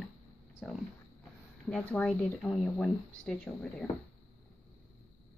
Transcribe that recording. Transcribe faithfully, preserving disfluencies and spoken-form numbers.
So that's why I did only one stitch over there.